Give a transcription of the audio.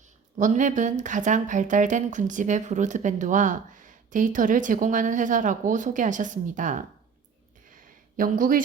원웹은 가장 발달된 군집의 브로드밴드와 데이터를 제공하는 회사라고 소개하셨습니다. 영국의.